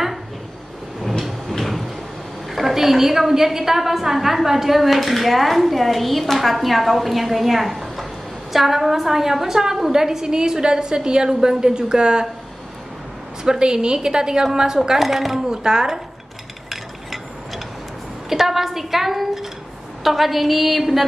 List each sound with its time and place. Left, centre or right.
1.5 s cupboard open or close: centre
2.5 s a woman's voice: centre
13.4 s a woman's voice: centre
15.0 s a woman's voice: centre
15.4 s a woman's voice: centre
18.3 s a woman's voice: centre